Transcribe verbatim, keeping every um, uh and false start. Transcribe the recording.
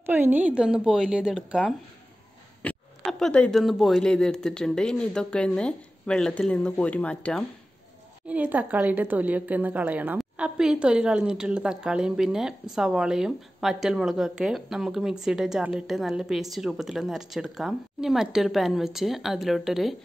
അപ്പോൾ ഇനി ഇതൊന്ന് ബോയിൽ ചെയ്തെടുക്കാം. അപ്പോൾ ഇതാ ഇതൊന്ന് ബോയിൽ ചെയ്തെടുത്തിട്ടുണ്ട്. ഇനി ഇതൊക്കെ ഒന്ന് വെള്ളത്തിൽ നിന്ന് കോരി മാറ്റാം. ഇനി തക്കാളിയുടെ തൊലിയൊക്കെ ഒന്ന് കളയണം. അപ്പോൾ ഈ തൊലി കളഞ്ഞിട്ടുള്ള തക്കാളിയും പിന്നെ സവാളയും വറ്റൽ മുളകൊക്കെ നമുക്ക് മിക്സിയുടെ ജാറിലിട്ട് നല്ല പേസ്റ്റ് രൂപത്തിലൊന്ന് അരച്ചെടുക്കാം. ഇനി മറ്റൊരു പാൻ വെച്ച് അതിലോട്ടൊരു